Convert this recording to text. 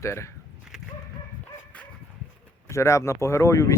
Жеребна по герою.